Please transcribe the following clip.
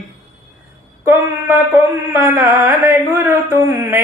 కొమ్మ కొమ్మ నానెగురు.